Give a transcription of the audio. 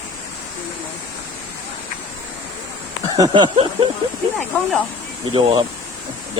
พี่ถ่ายกล้องเหรอ วิดีโอครับ